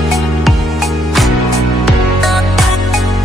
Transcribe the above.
(no speech)